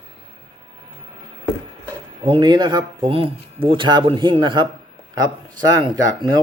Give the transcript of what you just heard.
องค์นี้นะครับ ผมบูชาบนหิ้งนะครับครับ สร้างจากเนื้อ